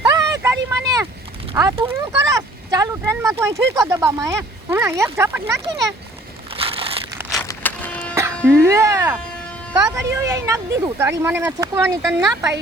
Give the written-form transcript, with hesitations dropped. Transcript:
એ તારી માને, આ તું શું કરસ? ચાલુ ટ્રેનમાં તું અહીં ઠીકો દબામાં હે? હમણાં એક ઝાપટ નાખીને લે, કાગળિયું એ નાખી દીધું. તારી મને મેં થૂકવાની તને ના પાડી.